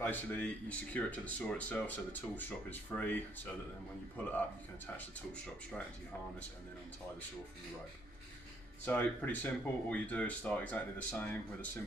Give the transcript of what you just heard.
Basically, you secure it to the saw itself so the tool strop is free, so that then when you pull it up you can attach the tool strop straight into your harness and then untie the saw from the rope. So pretty simple. All you do is start exactly the same with a simple